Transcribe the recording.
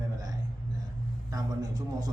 ไม่เป็นไรนะต่ำกว่า1ชั่วโมง